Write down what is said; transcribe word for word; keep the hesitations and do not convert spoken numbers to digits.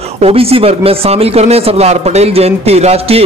OBC वर्ग में शामिल करने, सरदार पटेल जयंती राष्ट्रीय।